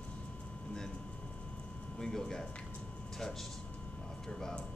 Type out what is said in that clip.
And then Wingo got touched after about